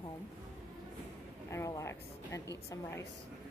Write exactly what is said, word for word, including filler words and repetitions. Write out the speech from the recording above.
Home and relax and eat some rice.